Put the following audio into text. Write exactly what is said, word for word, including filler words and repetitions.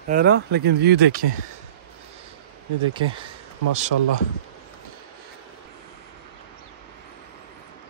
है ना, लेकिन व्यू देखें, ये देखें माशाल्लाह।